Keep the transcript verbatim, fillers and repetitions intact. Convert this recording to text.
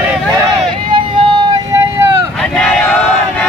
ಅಯ್ಯಯ್ಯೋ ಅಯ್ಯಯ್ಯೋ.